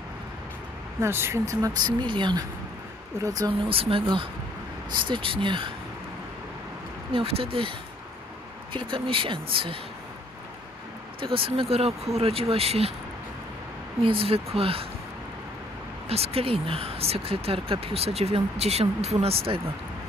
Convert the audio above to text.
Nasz święty Maksymilian, urodzony 8 stycznia, miał wtedy kilka miesięcy. Tego samego roku urodziła się niezwykła Pascalina, sekretarka Piusa XII.